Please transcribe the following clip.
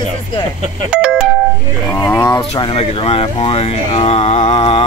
This is good. Oh, I was trying to make a dramatic point.